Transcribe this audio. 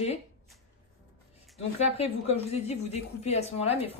Donc là, après, vous, comme je vous ai dit, vous découpez à ce moment-là, mais